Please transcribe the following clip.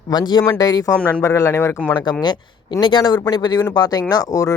Vanjiamman dairy farm நண்பர்கள் அனைவருக்கும் வணக்கம்ங்க. இன்றைக்கான விற்பனை பதிவுன்னு பார்த்தீங்கன்னா ஒரு